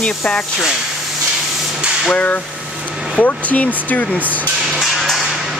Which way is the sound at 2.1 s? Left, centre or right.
Left.